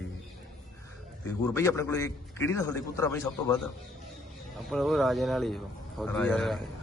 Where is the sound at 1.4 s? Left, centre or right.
Centre.